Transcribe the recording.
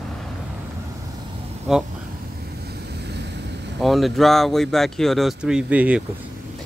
Oh, on the driveway back here, those three vehicles.